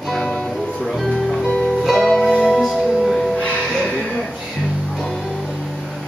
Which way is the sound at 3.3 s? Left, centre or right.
Left.